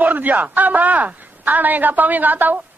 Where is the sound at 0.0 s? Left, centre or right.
Right.